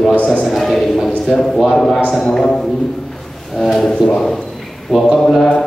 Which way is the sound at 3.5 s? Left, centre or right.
Centre.